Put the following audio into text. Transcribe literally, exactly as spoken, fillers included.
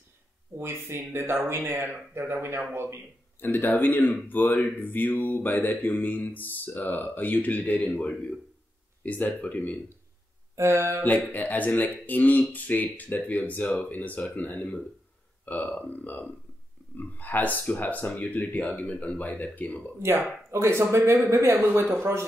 within the Darwinian, the Darwinian worldview. And the Darwinian worldview, by that you mean uh, a utilitarian worldview. Is that what you mean? Uh, Like, as in like any trait that we observe in a certain animal um, um, has to have some utility argument on why that came about. Yeah. Okay, so maybe, maybe a good way to approach